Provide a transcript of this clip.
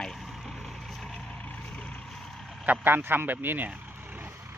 กับการทำแบบนี้เนี่ย